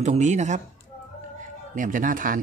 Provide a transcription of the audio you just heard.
ตรงนี้นะครับ เนี่ยมันจะน่าทาน